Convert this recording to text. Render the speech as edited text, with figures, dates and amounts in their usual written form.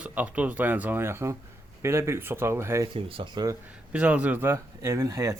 Avtobus dayanacağına yaxın belə bir üç otaqlı həyət evi satılır. Biz hazırda evin həyətindəyik.